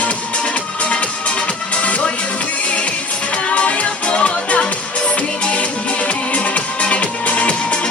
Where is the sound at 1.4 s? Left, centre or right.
Left.